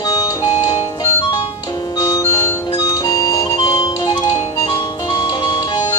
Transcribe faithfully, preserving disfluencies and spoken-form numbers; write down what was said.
(no speech)